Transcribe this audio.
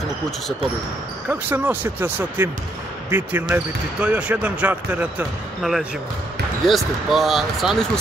Kući sa pobedom. Kako se nosite sa tim biti ili ne biti? To je još jedan džak tereta na leđima. Jeste, pa sami smo